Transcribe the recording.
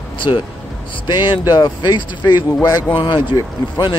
To stand up face to face with Wack 100 in front of